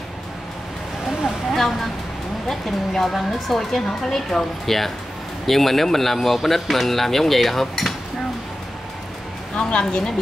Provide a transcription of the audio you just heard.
Không, không. Ít thì mình nhồi bằng nước sôi chứ không có lấy trùn. Dạ. Nhưng mà nếu mình làm bột bánh ít mình làm giống vậy được không? Không. Không làm gì nó bị.